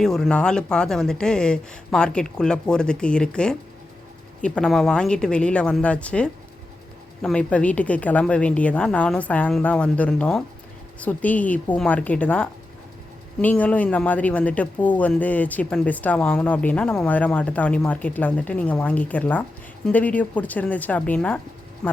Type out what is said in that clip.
ஒரு 4 பாதை வந்துட்டு மார்க்கெட்டுக்குள்ளே போகிறதுக்கு இருக்குது. இப்போ நம்ம வாங்கிட்டு வெளியில் வந்தாச்சு. நம்ம இப்போ வீட்டுக்கு கிளம்ப வேண்டியதான். நானும் சயாங் தான் வந்திருந்தோம். சுற்றி பூ மார்க்கெட்டு தான். நீங்களும் இந்த மாதிரி வந்துட்டு பூ வந்து சீப் அண்ட் பெஸ்ட்டாக வாங்கணும் அப்படின்னா நம்ம மதுரை மாட்டுத்தாவணி மார்க்கெட்டில் வந்துட்டு நீங்கள் வாங்கிக்கிறலாம். இந்த வீடியோ பிடிச்சிருந்துச்சு அப்படின்னா.